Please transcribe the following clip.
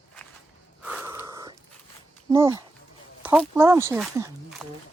Ne? Tavuklara mı şey yapıyor?